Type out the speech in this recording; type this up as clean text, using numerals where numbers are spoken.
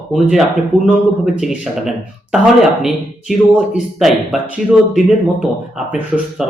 অনুযায়ী আপনি পূর্ণাঙ্গভাবে চিকিৎসাটা নেন, তাহলে আপনি চিরস্থায়ী বা চিরদিনের মতো আপনি সুস্থতা।